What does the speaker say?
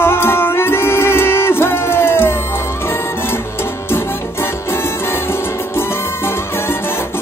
Y dice.